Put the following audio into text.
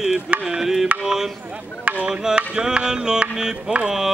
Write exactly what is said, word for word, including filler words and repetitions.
Υπέρ ημών των αγγέλων.